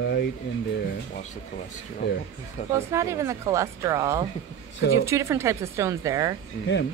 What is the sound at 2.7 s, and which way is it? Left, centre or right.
Speech, centre.